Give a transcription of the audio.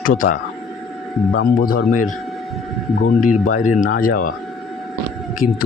ব্রাহ্মধর্মের গণ্ডির বাইরে না যাওয়া, কিন্তু।